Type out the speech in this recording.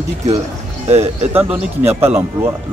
Dit que, étant donné qu'il n'y a pas l'emploi,